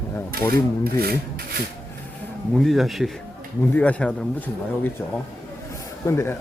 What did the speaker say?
보리 문디, 문디 자식, 문디가 새아들 무척 많이 오겠죠. 근데.